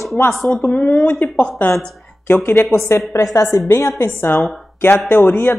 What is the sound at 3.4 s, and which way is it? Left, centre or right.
Speech, left.